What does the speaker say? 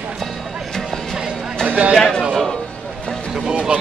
Heb jij dat ook? Het gevoel van